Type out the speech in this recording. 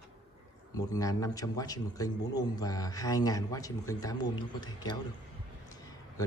1500W trên một kênh 4 ohm và 2000W trên một kênh 8 ohm nó có thể kéo được.